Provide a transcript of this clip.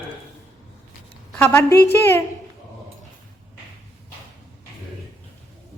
খাবার দিয়েছে।